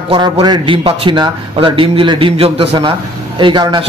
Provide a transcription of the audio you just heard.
করার পরে ডিম পাচ্ছি না, অর্থাৎ ডিম দিলে ডিম জমতেছে না, এই কারণে।